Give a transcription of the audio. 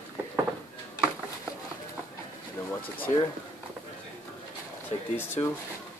And then once it's here, take these two.